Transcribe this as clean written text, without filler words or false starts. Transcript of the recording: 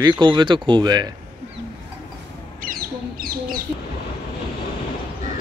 भी खूब है तो खूब है।